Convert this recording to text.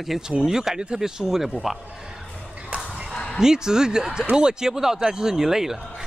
前冲，你就感觉特别舒服那步伐。你只是如果接不到，这就是你累了。